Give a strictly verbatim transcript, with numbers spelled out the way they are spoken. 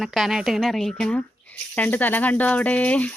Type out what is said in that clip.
നനക്കാനായിട്ട് ഇങ്ങനെ ഇറങ്ങിക്കണം. രണ്ട് തല കണ്ടോ അവിടെ?